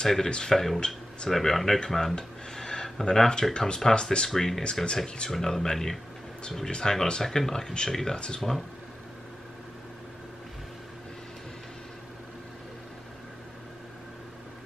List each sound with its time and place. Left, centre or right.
0.0 s speech: centre
1.3 s speech: centre
2.1 s a sound: centre
3.5 s speech: centre
4.3 s speech: centre
4.9 s speech: centre
8.4 s speech: centre